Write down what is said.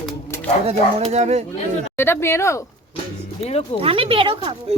এটা তো মরে যাবে। এটা বেরো। আমি বেরো খাবো।